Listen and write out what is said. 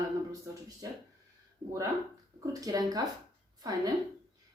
Na bluzce oczywiście. Góra. Krótki rękaw. Fajny.